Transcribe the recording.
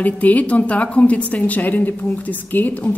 Und da kommt jetzt der entscheidende Punkt. Es geht um